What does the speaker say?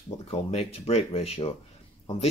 what they call make to break ratio. On this